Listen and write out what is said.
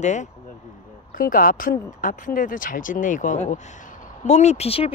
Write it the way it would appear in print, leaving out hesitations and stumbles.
그러니까 아픈데도 잘 짓네 이거. 몸이 비실.